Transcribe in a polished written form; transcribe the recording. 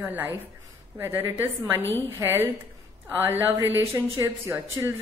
Your life, whether it is money, health, love relationships, your children.